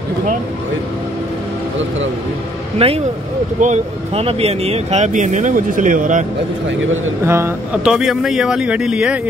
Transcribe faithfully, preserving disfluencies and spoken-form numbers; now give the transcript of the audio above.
बुखार हालत खराब हो गई। नहीं तो वो खाना पिया नहीं है, खाया पिया नहीं है ना कुछ, इसलिए हो रहा है। कुछ खाएंगे पहले। हाँ तो अभी हमने ये वाली घड़ी ली है।